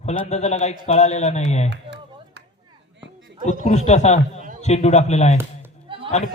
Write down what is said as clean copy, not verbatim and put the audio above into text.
फलंदाजाला काही कळालेला नाही आहे. उत्कृष्ट असा चेंडू टाकलेला आहे आणि.